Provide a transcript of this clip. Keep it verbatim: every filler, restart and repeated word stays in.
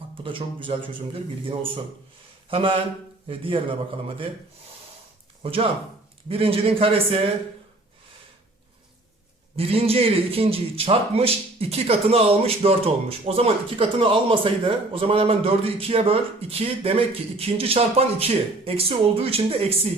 Bak bu da çok güzel çözümdür. Bilgin olsun. Hemen diğerine bakalım hadi. Hocam birincinin karesi birinci ile ikinciyi çarpmış, iki katını almış, dört olmuş. O zaman iki katını almasaydı o zaman hemen dördü ikiye böl. iki demek ki ikinci çarpan iki. Eksi olduğu için de eksi.